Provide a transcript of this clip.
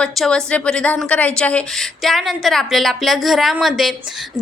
स्वच्छ वस्त्रे परिधान करायचे आहे. त्यानंतर आपल्याला आपल्या घरामध्ये.